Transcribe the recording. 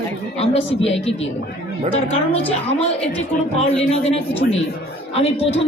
আমরা সিবিআইকে দিয়ে দেবো। তার কারণ হচ্ছে আমার এতে কোনো পাওয়ার লেনা দেনা কিছু নেই। আমি প্রথম।